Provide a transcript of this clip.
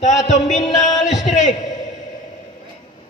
Tombinna listrik.